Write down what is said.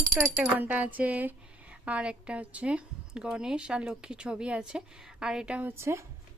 ছোট্ট একটা ঘন্টা আছে, আর একটা হচ্ছে গণেশ আর লক্ষ্মীর ছবি আছে, আর এটা হচ্ছে।